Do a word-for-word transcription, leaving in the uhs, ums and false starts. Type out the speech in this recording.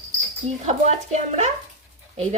কি খাবো আজকে আমরা? এই।